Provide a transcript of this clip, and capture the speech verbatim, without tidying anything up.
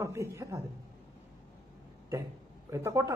මම මේ කියන්න හදන්නේ. දැන් එතකොට.